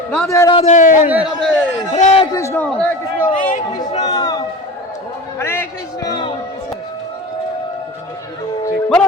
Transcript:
Radhe Radhe, Hare Krishna. Hare Krishna, Hare Krishna. বলো।